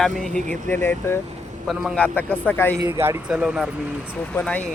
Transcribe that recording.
आम्ही हे घेतलेले आहेत, पण मग आता कसं काय ही गाडी चालवणार मी, सोपं नाही.